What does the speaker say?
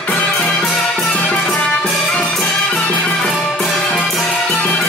(no speech)